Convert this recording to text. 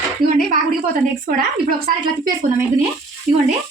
ఇదిగోండి బాగా ఉడికిపోతుంది ఎగ్స్ కూడా. ఇప్పుడు ఒకసారి ఇట్లా తిప్పేసుకుందాం ఎగ్ని. ఇదిగోండి.